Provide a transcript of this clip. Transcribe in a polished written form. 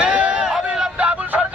অবিলম্বে আবুল সরকার।